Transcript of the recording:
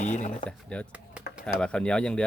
หนึ่งนะจ๊ะเดี๋ยว ถ้าว่าข้าวเหนียวยังเหลือ